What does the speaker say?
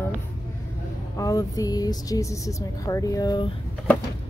All of these, Jesus is my cardio.